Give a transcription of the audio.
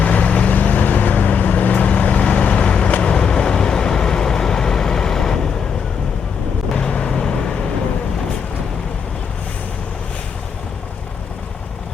(no speech)